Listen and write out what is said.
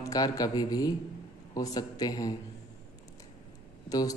चमत्कार कभी भी हो सकते हैं। दोस्तों।